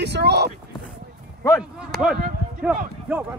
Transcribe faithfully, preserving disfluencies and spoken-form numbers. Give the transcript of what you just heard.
Run, run, go, go, run.